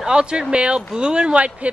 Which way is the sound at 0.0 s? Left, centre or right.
Centre.